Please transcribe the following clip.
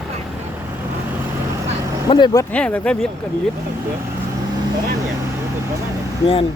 มันได้เบิดแห้งตั้งแต่วิทย์กันวิทย์ ประมาณเนี่ยรู้สึกประมาณเนี่ย แม่น